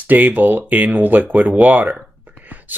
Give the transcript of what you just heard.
Stable in liquid water.